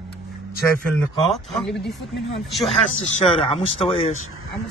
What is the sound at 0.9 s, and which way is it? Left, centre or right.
Speech, centre.